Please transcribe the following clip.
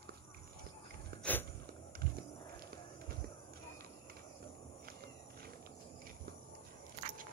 (no speech)